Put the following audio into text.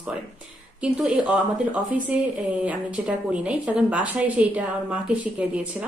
করে। কিন্তু এই আমাদের অফিসে আমি যেটা করি নাই, কারণ বাসায় এসে এটা আমার মাকে শিখিয়ে দিয়েছিলাম।